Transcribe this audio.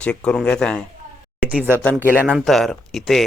Check करून घ्यायचं आहे. ती जतन केल्यानंतर इथे.